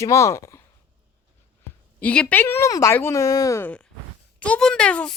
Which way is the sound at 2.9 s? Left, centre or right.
Left.